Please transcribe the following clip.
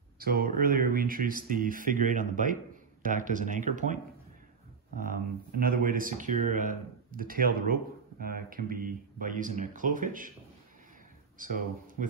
So earlier we introduced the figure eight on the bight to act as an anchor point. Another way to secure the tail of the rope can be by using a clove hitch. So with